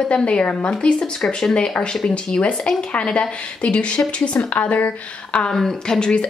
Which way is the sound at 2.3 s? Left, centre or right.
Left.